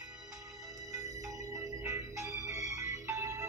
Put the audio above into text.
(no speech)